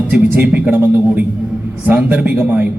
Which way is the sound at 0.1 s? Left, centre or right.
Right.